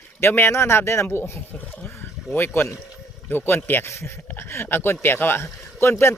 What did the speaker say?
เดี๋ยวแม่นอนทับได้น้ำพุ โอ้ยก้น ดูก้นเปียก เอาก้นเปียกเขาอะก้นเปื้อน